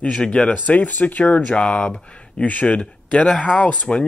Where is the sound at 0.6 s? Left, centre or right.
Left.